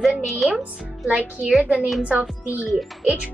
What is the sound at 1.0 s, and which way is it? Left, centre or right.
Speech, right.